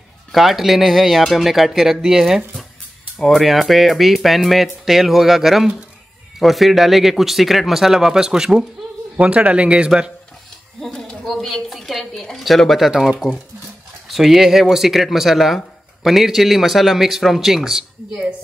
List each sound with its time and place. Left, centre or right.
0.3 s a man's voice: centre
3.2 s a man's voice: centre
9.2 s a man's voice: right
11.5 s a man's voice: centre